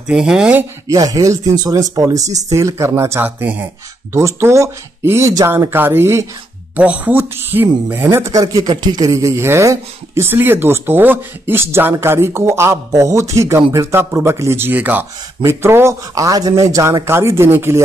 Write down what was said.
हैं या health insurance policy cell करना चाहते हैं। दोस्तों, ये जानकारी बहुत ही मेहनत करके इकट्ठी करी गई है, इसलिए दोस्तों इस जानकारी को आप बहुत ही गंभीरता पूर्वक लीजिएगा। मित्रों, आज मैं जानकारी देने के लिए